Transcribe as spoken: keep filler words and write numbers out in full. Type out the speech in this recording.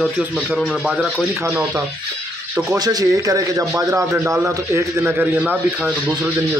होती है, उसमें फिर उन्होंने बाजरा कोई नहीं खाना होता। तो कोशिश यही करें कि जब बाजरा आपने डालना तो एक दिन अगर ये ना भी खाएँ तो दूसरे दिन ये।